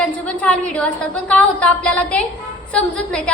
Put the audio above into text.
त्यांचे पण छान व्हिडिओ असतात, पण काय होतं, आपल्याला ते समजत नाही.